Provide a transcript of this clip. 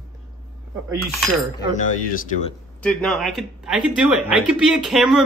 Are you sure? No, you just do it. Dude, no, I could do it. I could be a camera.